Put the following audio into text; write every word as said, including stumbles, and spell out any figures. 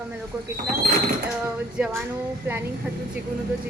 અમે લોકો કેટલા અ, જવાનું પ્લાનિંગ હતું જીગુનું, તો.